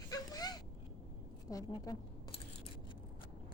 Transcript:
แตกมาก่อน